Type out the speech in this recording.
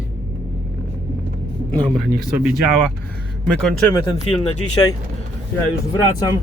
Dobra, niech sobie działa. My kończymy ten film na dzisiaj. Ja już wracam.